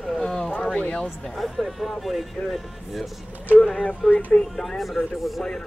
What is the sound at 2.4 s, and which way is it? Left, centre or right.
Speech, left.